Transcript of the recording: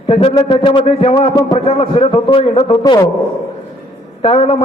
त्याच्यातल्या त्याच्यामध्ये जेव्हा आपण प्रचाराला फिरत होतो, हिंडत होतो, त्यावेळेला.